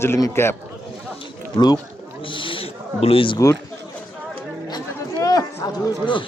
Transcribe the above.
Darjeeling cap. Blue, blue is good.